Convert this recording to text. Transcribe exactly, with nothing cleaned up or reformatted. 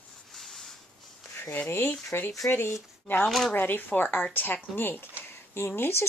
Pretty, pretty, pretty. Now we're ready for our technique. You need to